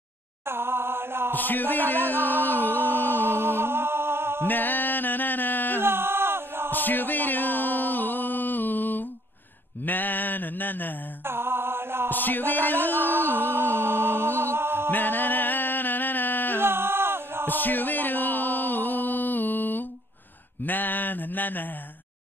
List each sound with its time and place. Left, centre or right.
0.5 s chant: right
1.3 s mantra: left
2.1 s music: right
4.5 s music: left
5.8 s a sound: right
6.7 s music: left
9.8 s mantra: left
11.2 s chant: right
12.1 s music: left
12.9 s music: right
14.9 s music: left
16.6 s a sound: right
17.5 s music: left
20.6 s mantra: left